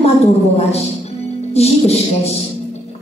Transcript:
Матур булгач, җитешкәч.